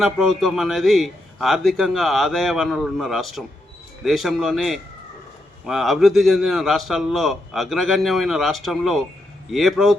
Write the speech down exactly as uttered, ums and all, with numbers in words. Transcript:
ప్రభుత్వం అనేది ఆర్థికంగా ఆదాయ వనరులు ఉన్న రాష్ట్రం, దేశంలోనే అభివృద్ధి చెందిన రాష్ట్రాల్లో అగ్రగణ్యమైన రాష్ట్రంలో ఏ ప్రభుత్వం.